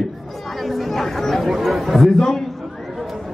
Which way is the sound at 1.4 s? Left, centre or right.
Centre.